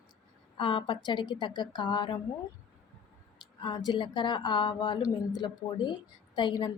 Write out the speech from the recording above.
ఆ పచ్చడికి తగ్గ కారము, జీలకర్ర, ఆవాలు, మెంతుల పొడి తగినంత.